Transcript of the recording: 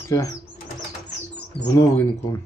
В новинку.